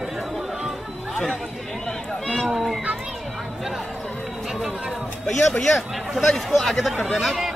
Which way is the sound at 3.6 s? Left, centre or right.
Centre.